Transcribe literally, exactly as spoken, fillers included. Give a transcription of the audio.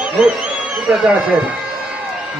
கூப்பிட்டாச்சா? சரி.